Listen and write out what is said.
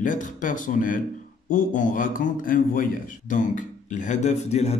Lettre personnelle où on raconte un voyage. Donc الهدف ديال هاد.